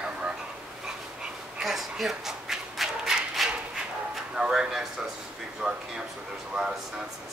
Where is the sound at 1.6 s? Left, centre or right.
Centre.